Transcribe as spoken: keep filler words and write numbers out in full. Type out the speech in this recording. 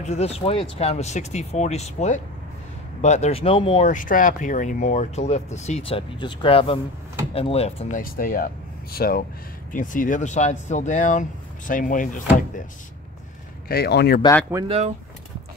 This way, it's kind of a sixty forty split, but there's no more strap here anymore to lift the seats up. You just grab them and lift and they stay up. So if you can see, the other side's still down, same way, just like this. Okay, on your back window,